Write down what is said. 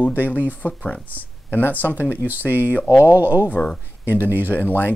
They leave footprints. And that's something that you see all over Indonesia in language.